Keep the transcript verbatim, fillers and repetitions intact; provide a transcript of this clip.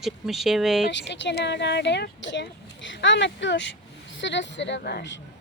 Çıkmış, evet. Başka kenarlarda yok ki. Ahmet dur. Sıra sıra ver.